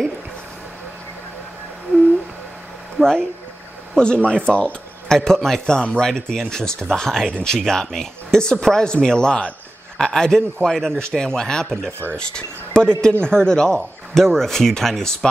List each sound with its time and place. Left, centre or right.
3.0 s speech: centre